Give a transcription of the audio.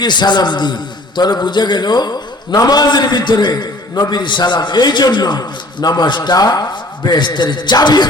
সালাম দিই। তাহলে বুঝে গেল নামাজের ভিতরে নবীর সালাম। এই জন্য নামাজটা বেহেশতের চাবি।